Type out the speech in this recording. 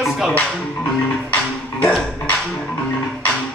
Skala.